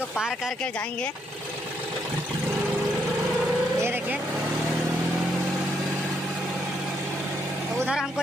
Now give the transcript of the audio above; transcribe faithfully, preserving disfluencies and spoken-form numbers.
तो पार करके जाएंगे। ये देखिए, तो उधर हमको।